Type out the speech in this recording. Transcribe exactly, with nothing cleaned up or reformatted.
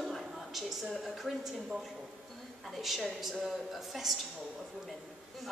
Like much. It's a, a Corinthian bottle, mm-hmm. and it shows a, a festival of women.